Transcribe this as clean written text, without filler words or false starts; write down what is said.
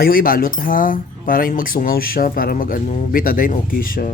Ayo ibalot ha. Para magsungaw siya, para mag ano, betadine okay siya.